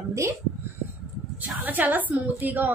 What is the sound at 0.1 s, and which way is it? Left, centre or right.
Speech, right.